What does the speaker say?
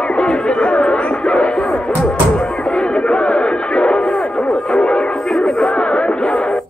Do the crunch. Do the crunch. Do the crunch.